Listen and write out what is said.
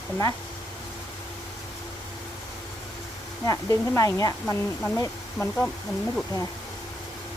เห็นไหม เนี่ยดึงขึ้นมาอย่างเงี้ยมันไม่หลุดไง